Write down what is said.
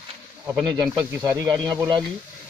अपने जनपद की सारी गाड़ियां बुला ली।